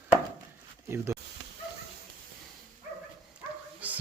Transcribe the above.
І.